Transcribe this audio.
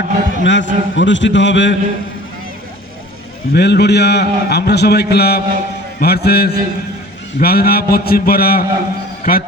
Match অনুষ্ঠিত হবে বেলঘড়িয়া আমরা সবাই ক্লাব ভার্সেস গাজনা পশ্চিমপাড়া।